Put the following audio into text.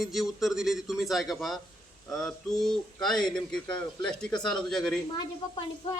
जी उत्तर दिली ती तुम्हीच ऐका पहा. तू काय आहे नेमके, काय प्लॅस्टिक कसं आलं तुझ्या घरी? माझ्या पप्पाने फळ.